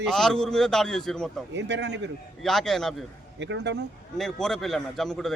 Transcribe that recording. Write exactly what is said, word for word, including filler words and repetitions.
ఆరుగురు మీద దాడి చేసారు మొత్తం. ఏం పేరు నీ పేరు? యాకే నా పేరు. ఎక్కడ ఉంటావు నువ్వు? నేను కోరపల్లి అన్న, జమ్మికుంట.